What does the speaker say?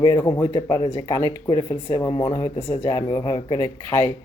এরকম হইতে পারে যে কানেক্ট করে ফেলছে এবং মনে হইতেছে যে আমি ওইভাবে করে খাই।